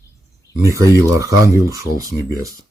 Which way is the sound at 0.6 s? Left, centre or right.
Centre.